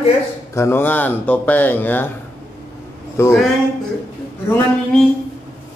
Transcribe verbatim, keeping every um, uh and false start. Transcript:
Guys. Ganongan, topeng ya. Tuh. Barongan ini.